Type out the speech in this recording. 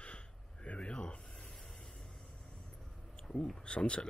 Here we are. Ooh, sunset.